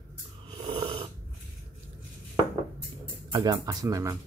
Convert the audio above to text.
Agak asam memang.